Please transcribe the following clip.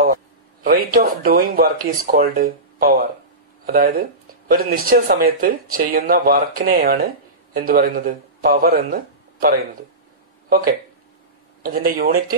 Rate of doing work is called power. അതായത് ഒരു നിശ്ചിത സമയത്ത് ചെയ്യുന്ന വർക്കിനെയാണ് എന്ത് പറയുന്നത്? പവർ എന്ന് പറയുന്നത്. ഓക്കെ, ഇതിന്റെ യൂണിറ്റ്.